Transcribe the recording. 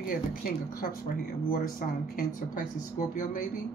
We have the King of Cups right here. Water sign, Cancer, Pisces, Scorpio, maybe.